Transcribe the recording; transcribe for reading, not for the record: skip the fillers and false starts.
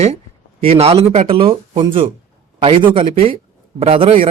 ఈ 4 పెట్టలు పుంజు 5 కలిపి బ్రదరు.